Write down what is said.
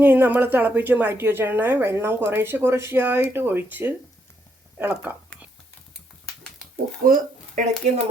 ഇനി നമ്മൾ തിളപ്പിച്ച് മാറ്റി വെച്ചാണ് വെള്ളം കുറേശ്ശെ കുറേശ്ശെയായിട്ട് ഒഴിച്ച് ഇളക്കാം. ഉപ്പ് ഇടയ്ക്ക്.